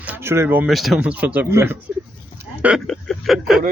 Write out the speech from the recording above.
Şuraya bir 15 Temmuz fotoğrafı.